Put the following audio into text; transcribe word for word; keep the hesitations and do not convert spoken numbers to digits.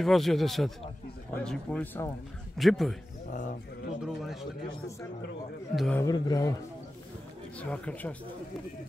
Vozio do sad? Pa džipovi samo. Džipovi? Pa da. Tu drugo ništa nije. Dobro, bravo. Svaka čast.